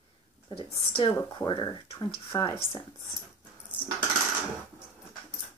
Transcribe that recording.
But it's still a quarter, 25 cents.